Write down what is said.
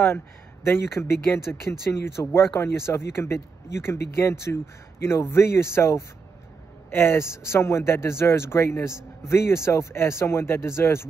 Then you can begin to continue to work on yourself. You can begin to, you know, view yourself as someone that deserves greatness, view yourself as someone that deserves